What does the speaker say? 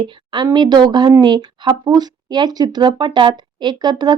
आम्ही दोघांनी हापूस या चित्रपटात एकत्र.